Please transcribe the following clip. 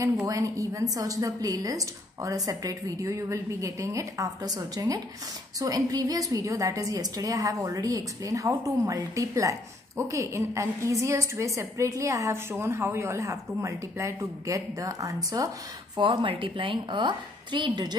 Can go and even search the playlist or a separate video, you will be getting it after searching it. So in previous video, that is yesterday, I have already explained how to multiply. Okay, in an easiest way, separately I have shown how you all have to multiply to get the answer for multiplying a 3-digit.